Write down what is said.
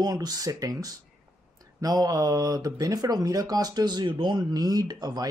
On to settings. Now the benefit of Miracast is you don't need a